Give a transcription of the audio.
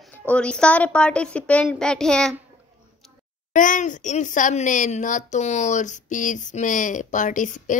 और सारे पार्टिसिपेंट बैठे हैं। फ्रेंड्स, इन सब ने नातों और स्पीच में पार्टिसिपेट।